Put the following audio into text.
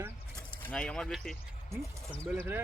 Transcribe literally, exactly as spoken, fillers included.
ના, એ અમાર બેસી. બેલેન્સ.